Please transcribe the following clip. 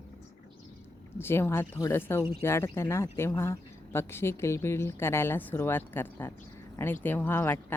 जेव्हा थोडंसं उजाडतं ना, तेव्हा पक्षी किलबिल करायला सुरुवात करतात आणि तेव्हा वाटतं.